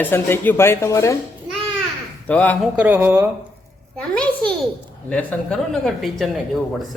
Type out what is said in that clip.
Lesson થઈ ગયું ભાઈ તમારે? ના. તો આ શું કરો હો? રમેશી. લેસન કરો, નકર ટીચરને કેવું પડશે.